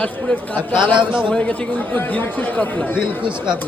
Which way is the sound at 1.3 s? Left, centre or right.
Left.